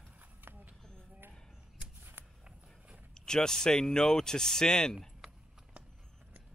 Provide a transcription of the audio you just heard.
Just say no to sin.